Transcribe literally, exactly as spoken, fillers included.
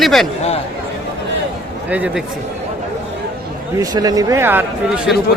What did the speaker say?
নিবেন? এই যে দেখছি, বিশ হলে নিবে আর তিরিশের উপরে।